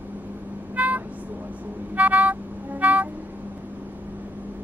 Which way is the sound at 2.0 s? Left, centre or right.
Right.